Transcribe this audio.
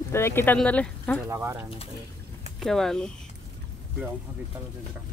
Estoy quitándole. ¿Ah? De la vara me cayó. Qué malo. Le vamos a quitar los de atrás.